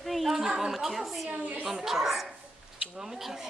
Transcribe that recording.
Can you blow him a kiss? Blow him a kiss. Blow him a kiss.